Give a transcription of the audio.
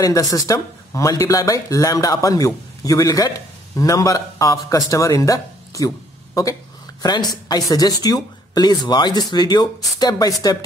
In the system multiply by lambda upon mu, you will get number of customer in the queue. Okay friends, I suggest you please watch this video step by step.